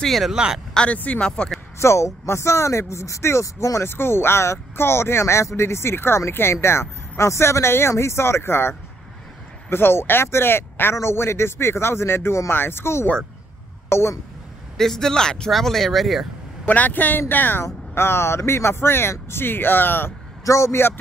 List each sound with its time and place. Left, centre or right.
0.0 s speech: centre
0.7 s speech: left
1.8 s speech: left
3.9 s speech: left
14.8 s speech: centre
16.6 s speech: left
17.9 s speech: left
20.4 s speech: left